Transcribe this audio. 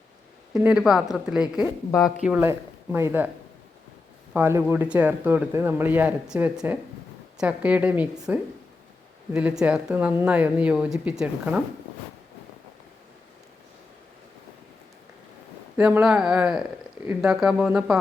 പിന്നെ ഒരു പാത്രത്തിലേക്ക് ബാക്കിയുള്ള മൈദ പാല് കൂടി ചേർത്ത് കൊടുത്ത് നമ്മൾ ഈ അരച്ച് വെച്ച ചക്കയുടെ മിക്സ് ഇതിൽ ചേർത്ത് നന്നായി ഒന്ന് യോജിപ്പിച്ചെടുക്കണം. ഇത് നമ്മൾ ഉണ്ടാക്കാൻ പോകുന്ന